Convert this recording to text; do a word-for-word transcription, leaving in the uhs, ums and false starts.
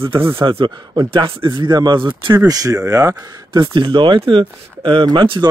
Das ist halt so. Und das ist wieder mal so typisch hier, ja, dass die Leute, äh, manche Leute